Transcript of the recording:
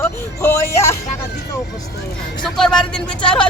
হইয়া শুক্রবার দিন বিচার হলো।